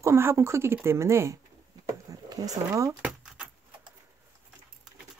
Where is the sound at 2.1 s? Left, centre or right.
Right.